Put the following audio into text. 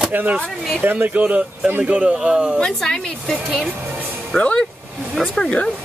And they go to. Once I made 15. Really? Mm-hmm. That's pretty good.